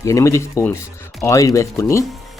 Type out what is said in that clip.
8 spoons oil వేసుకుని.